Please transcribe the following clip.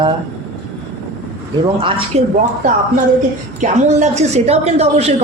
এবং আজকের ব্লগটা আপনাদেরকে কেমন লাগছে সেটাও কিন্তু অবশ্যই।